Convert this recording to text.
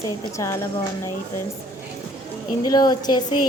అయితే చాలా బాగున్నాయి ఫ్రెండ్స్. ఇందులో వచ్చేసి.